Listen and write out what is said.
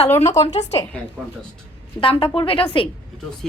সালোয়ার কন্ট্রাস্টে? হ্যাঁ, কন্ট্রাস্ট। দামটা পড়বে এটাও সেম? এটাও।